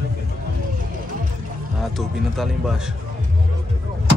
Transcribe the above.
A turbina tá ali embaixo.